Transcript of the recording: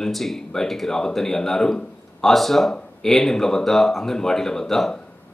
నుంచి బయటికి రావద్దని అన్నారు. ఆశా, ఏఎన్ఎంల వద్ద, అంగన్వాడీల వద్ద.